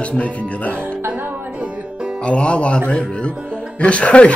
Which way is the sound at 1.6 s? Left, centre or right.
Centre.